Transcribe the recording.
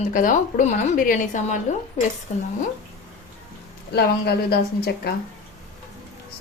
కదా, ఇప్పుడు మనం బిర్యానీ సామాన్లు వేసుకుందాము. లవంగాలు, దాల్చిన చెక్క.